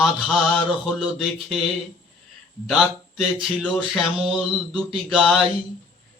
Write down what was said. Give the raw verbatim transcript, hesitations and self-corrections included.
আধার হলো দেখে ডাকতে ছিল শ্যামল দুটি গাই।